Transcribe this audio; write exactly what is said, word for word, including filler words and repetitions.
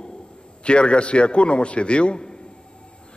Και εργασιακού νομοσχεδίου.